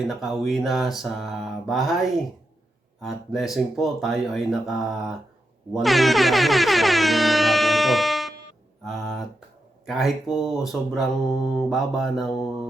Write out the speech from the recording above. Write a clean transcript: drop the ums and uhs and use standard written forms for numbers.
Nakauwi na sa bahay at blessing po, tayo ay naka walong biyahe sa maghapon ito. At kahit po sobrang baba ng